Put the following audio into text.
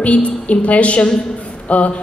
Impression.